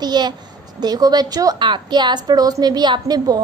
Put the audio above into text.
है। देखो बच्चों, आपके आस पड़ोस में भी आपने बहुत।